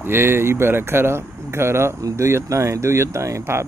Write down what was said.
Yeah, you better cut up, and do your thing, pop.